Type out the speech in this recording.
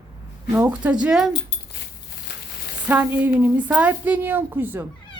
Noktacığım. Sen evini mi sahipleniyorsun kuzum?